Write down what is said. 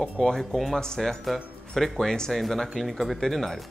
Ocorre com uma certa frequência ainda na clínica veterinária.